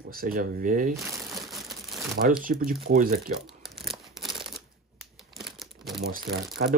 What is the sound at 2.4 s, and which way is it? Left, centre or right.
Speech, right.